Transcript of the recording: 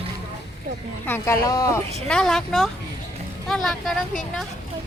หางกระรอกน่ารักเนาะ น่ารักนะน้องพิงค์เนาะ